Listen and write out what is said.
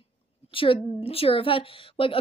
Sure have had, like, a